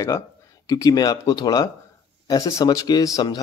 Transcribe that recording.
क्योंकि मैं आपको थोड़ा ऐसे समझ के समझा।